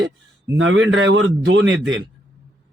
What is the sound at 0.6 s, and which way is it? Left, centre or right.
Speech, right.